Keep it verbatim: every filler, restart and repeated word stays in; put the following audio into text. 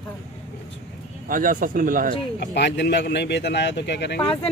आज आश्वासन मिला है। अब पाँच दिन में अगर नहीं वेतन आया तो क्या करेंगे? पाँच दिन।